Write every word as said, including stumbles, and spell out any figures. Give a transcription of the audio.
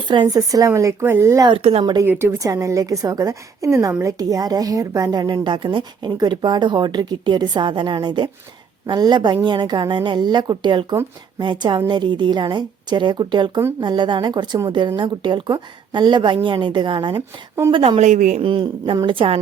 Friends, അസ്സലാമു അലൈക്കും. എല്ലാവർക്കും നമ്മുടെ യൂട്യൂബ് ചാനലിലേക്ക് സ്വാഗതം. ഇന്ന് നമ്മൾ ടിയാര ഹെയർ ബാൻഡാണ് ഉണ്ടാക്കുന്നത്. എനിക്ക് ഒരുപാട് ഓർഡർ കിട്ടിയ ഒരു സാധനമാണിത്. നല്ല ഭംഗിയാണ് കാണാൻ. എല്ലാ കുട്ടികൾക്കും മാച്ചാവുന്ന രീതിയിലാണ്. ചെറിയ കുട്ടികൾക്കും നല്ലതാണ്, കുറച്ച് മുതിർന്ന കുട്ടികൾക്കും നല്ല ഭംഗിയാണ് ഇത് കാണാനും. മുമ്പ് നമ്മൾ ഈ നമ്മുടെ ചാനൽ.